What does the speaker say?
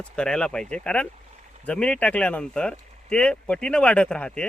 करायला पाहिजे, कारण जमिनीत टाकल्यानंतर ते पटीनं वाढत राहते.